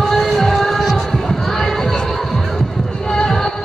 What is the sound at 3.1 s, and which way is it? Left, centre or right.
Music, left.